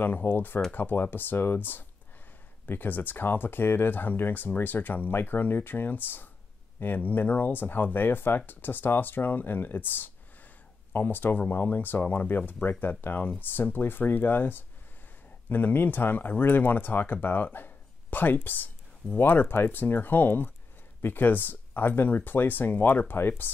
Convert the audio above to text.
On hold for a couple episodes because it's complicated. I'm doing some research on micronutrients and minerals and how they affect testosterone, and it's almost overwhelming, so I want to be able to break that down simply for you guys. And in the meantime, I really want to talk about pipes, water pipes in your home, because I've been replacing water pipes.